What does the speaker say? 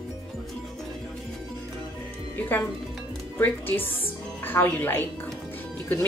You can break this how you like. You could